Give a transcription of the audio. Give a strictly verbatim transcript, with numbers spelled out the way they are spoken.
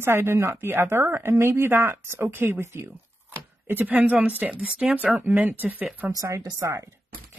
Side and not the other, and maybe that's okay with you. It depends on the stamp. The stamps aren't meant to fit from side to side.